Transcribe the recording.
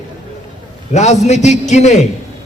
রাজনীতি কিনে।